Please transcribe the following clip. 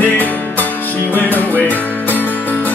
She went away.